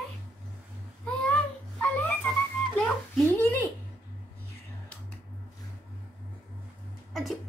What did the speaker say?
ได้ยังได้แล้วได้แล้วเร็วนี่นี่นี่ อาจิ